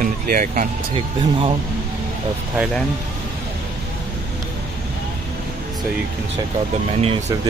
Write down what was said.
Definitely I can't take them out of Thailand. So you can check out the menus of